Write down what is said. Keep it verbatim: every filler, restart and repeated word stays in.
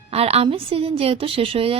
আর আমের সিজন যেহেতু শেষ হয়ে।